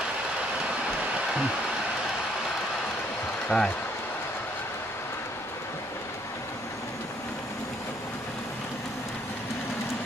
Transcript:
Hi.